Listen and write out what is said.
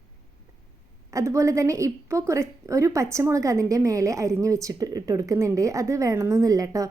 അതുപോലെ തന്നെ ഇപ്പോൾ ഒരു പച്ചമുളക് അതിന്റെ മേലെ അരിഞ്ഞ് വെച്ചിട്ട് ഇട്ട് കൊടുക്കുന്നുണ്ട്. അത് വേണമെന്നൊന്നുമില്ല കേട്ടോ.